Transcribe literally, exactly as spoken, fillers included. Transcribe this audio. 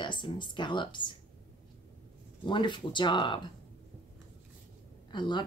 And the scallops. Wonderful job. I love